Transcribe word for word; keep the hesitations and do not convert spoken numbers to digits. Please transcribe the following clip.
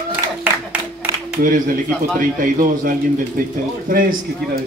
Tú eres del equipo treinta y dos, alguien del treinta y tres que quiera decir.